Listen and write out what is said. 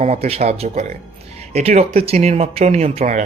কমাতে সাহায্য করে। এটি রক্তের চিনির মাত্রাও নিয়ন্ত্রণে রাখে।